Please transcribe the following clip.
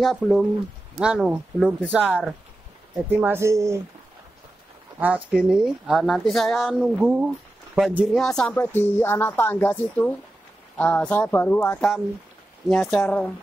Belum besar, jadi masih segini. Nanti saya nunggu banjirnya sampai di anak tangga situ, saya baru akan nyeser.